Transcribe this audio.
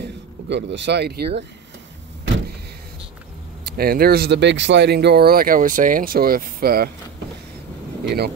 We'll go to the side here. And there's the big sliding door, like I was saying. So if, you know,